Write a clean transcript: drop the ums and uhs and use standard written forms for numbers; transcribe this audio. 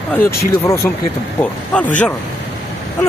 هذاك الشيء اللي في راسهم كيطبقوه. الفجر.